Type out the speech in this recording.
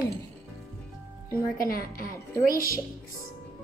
And we're gonna add 3 shakes.